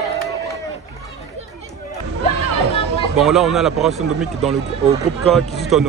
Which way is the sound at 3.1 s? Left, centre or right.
Centre.